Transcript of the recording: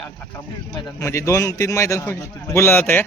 11 मैदान. म्हणजे दोन तीन मैदान गुलाल आहे.